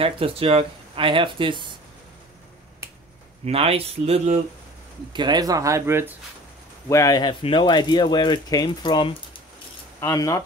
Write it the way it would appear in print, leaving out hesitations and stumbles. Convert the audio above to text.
Cactus Jerk. I have this nice little Gräser hybrid where I have no idea where it came from. I'm not